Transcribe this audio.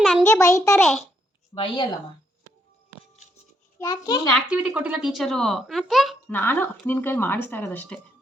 ನಮಗೆ ಬೈತಾರೆ. ಬೈಯಲ್ಲಮ್ಮ. ಯಾಕೆ? ನಿನ್ನ ಆಕ್ಟಿವಿಟಿ ಕೊಟ್ಟಿಲ್ಲ ಟೀಚರು. ಮತ್ತೆ? ನಾನು ನಿನ್ನ ಕೈಲಿ ಮಾಡಿಸ್ತಾ ಇರೋದಷ್ಟೇ.